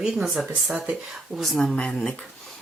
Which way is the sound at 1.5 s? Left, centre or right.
Centre.